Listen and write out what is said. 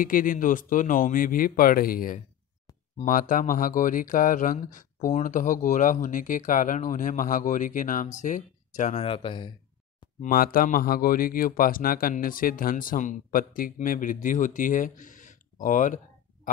के दिन दोस्तों नवमी भी पड़ रही है। माता महागौरी का रंग पूर्णतः गोरा होने के कारण उन्हें महागौरी के नाम से जाना जाता है। माता महागौरी की उपासना करने से धन संपत्ति में वृद्धि होती है और।